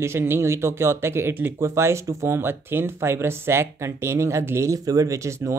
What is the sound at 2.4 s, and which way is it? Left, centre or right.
Speech, right.